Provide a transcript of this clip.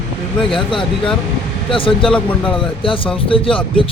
निर्णय घ्यायचा अधिकार त्या संचालक मंडळाचा आहे. त्या संस्थेचे अध्यक्ष.